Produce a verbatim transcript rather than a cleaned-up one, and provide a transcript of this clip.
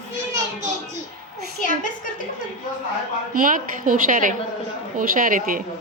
Okay, अभ्यास करते का पण? मग हुशार आहे, हुशार आहे ती.